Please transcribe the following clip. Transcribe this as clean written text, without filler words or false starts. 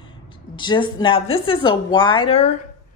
Just now, this is a wider